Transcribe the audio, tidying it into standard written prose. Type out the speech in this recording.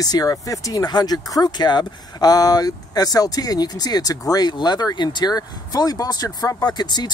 Sierra 1500 Crew Cab SLT, and you can see it's a great leather interior, fully bolstered front bucket seats.